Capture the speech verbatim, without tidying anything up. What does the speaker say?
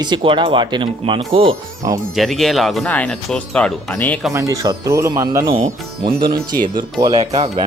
తెలిసి కూడా వాటిని మనకు జరిగేలాగున ఆయన చూస్తాడు. అనేక మంది శత్రువులు మనలను ముందు నుంచి ఎదుర్కోలేక.